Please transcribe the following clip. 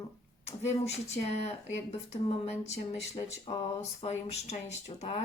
Wy musicie jakby w tym momencie myśleć o swoim szczęściu, tak?